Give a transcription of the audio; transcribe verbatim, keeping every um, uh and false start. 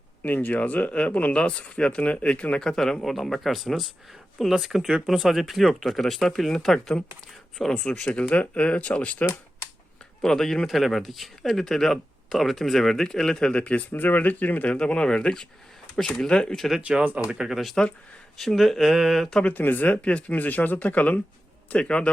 Cihazı. E, bunun da sıfır fiyatını ekrana katarım. Oradan bakarsınız. Bunda sıkıntı yok. Bunun sadece pili yoktu arkadaşlar. Pilini taktım. Sorunsuz bir şekilde e, çalıştı. Buna da yirmi T L verdik. elli T L tabletimize verdik. elli T L de P S P'mize verdik. yirmi T L de buna verdik. Bu şekilde üç adet cihaz aldık arkadaşlar. Şimdi e, tabletimizi, P S P'mizi şarja takalım. Tekrar devam.